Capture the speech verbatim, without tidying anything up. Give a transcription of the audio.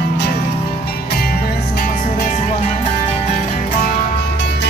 Oke, selamat sore semua.